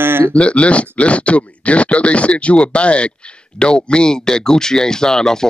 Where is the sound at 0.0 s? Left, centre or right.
Right.